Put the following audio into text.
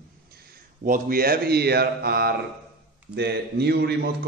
What we have here are the new remote